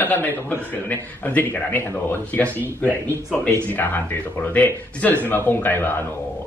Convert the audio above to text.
わかんないと思うんですけどね、デリーからね、東ぐらいに1時間半というところで、実はですね、まあ今回は、